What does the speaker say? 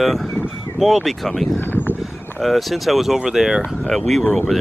More will be coming. Since I was over there, we were over there.